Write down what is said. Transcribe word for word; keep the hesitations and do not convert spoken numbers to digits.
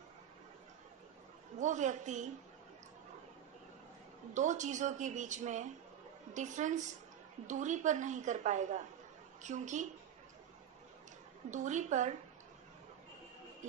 वो व्यक्ति दो चीज़ों के बीच में डिफरेंस दूरी पर नहीं कर पाएगा, क्योंकि दूरी पर।